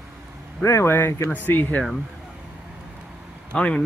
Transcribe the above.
But anyway, gonna see him. I don't even